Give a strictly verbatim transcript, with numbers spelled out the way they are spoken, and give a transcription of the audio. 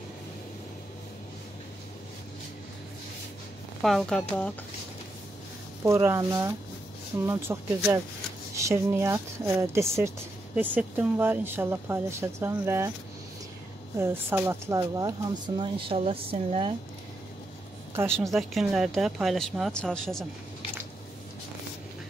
Balqabaq, boranı, bundan çox gözəl şirniyyat, desert reseptim var. İnşallah paylaşacağım və salatlar var. Hamısını inşallah sizinlə qarşımızdakı günlərdə paylaşmağa çalışacağım.